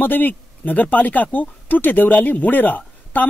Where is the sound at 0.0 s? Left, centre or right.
Left.